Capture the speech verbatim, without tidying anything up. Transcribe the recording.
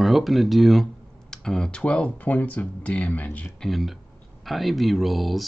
We're hoping to do uh, twelve points of damage, and Ivy rolls.